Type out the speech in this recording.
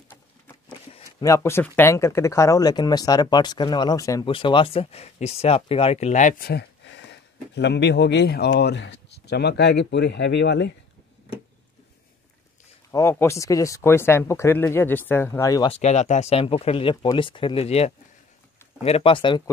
मैं आपको सिर्फ टैंक करके दिखा रहा हूँ, लेकिन मैं सारे पार्ट्स करने वाला हूँ शैम्पू से वॉश से। इससे आपकी गाड़ी की लाइफ लंबी होगी और चमक आएगी पूरी हैवी वाली। और कोशिश कीजिए कोई शैम्पू खरीद लीजिए जिससे गाड़ी वॉश किया जाता है। शैम्पू खरीद लीजिए, पॉलिश खरीद लीजिए। मेरे पास अभी।